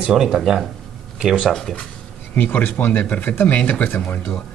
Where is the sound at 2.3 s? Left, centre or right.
Left.